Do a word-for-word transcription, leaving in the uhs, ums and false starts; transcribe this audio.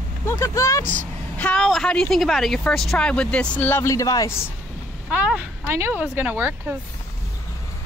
Look at that! How, how do you think about it? Your first try with this lovely device? Uh, I knew it was gonna work because